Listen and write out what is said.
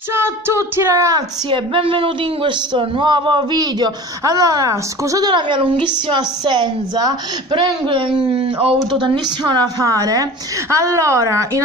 Ciao a tutti ragazzi e benvenuti in questo nuovo video. Allora, scusate la mia lunghissima assenza, però ho avuto tantissimo da fare. Allora,